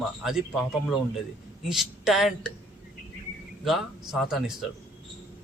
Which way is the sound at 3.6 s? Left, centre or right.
Centre.